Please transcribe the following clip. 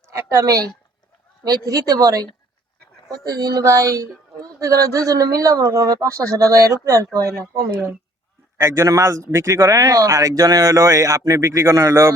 একটা মেয়ে, মেয়ে থ্রিতে পড়ে। প্রতিদিন ভাই বলতে গেলে দুজনে মিললে মনে করো 500-600 টাকা, এর উপরে আর হয় না, কমই হয়। একজনে মাছ বিক্রি করে, হ্যাঁ। আর একজনে হলো এই আপনি বিক্রি করেন হলো।